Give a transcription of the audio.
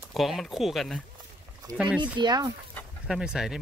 ของมันคู่กันนะ ถ้าไม่ นิดเดียว ถ้าไม่ใส่นี่